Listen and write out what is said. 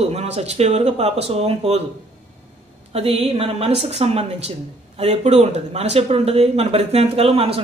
మనం చచ్చిపోయే వరకు పాప స్వభావం పోదు. అది మన మనసుకు సంబంధించింది, అది ఎప్పుడూ ఉంటుంది. మనసు ఎప్పుడు ఉంటుంది? మన బ్రతికినంతకాలం మనసు.